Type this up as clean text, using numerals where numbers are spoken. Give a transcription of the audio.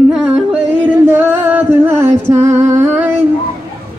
Not wait another lifetime.